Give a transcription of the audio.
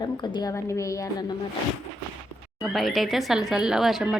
కొద్దిగా అవన్నీ వేయాలన్నమాట. బయట అయితే చల్ల చల్ల వర్షం.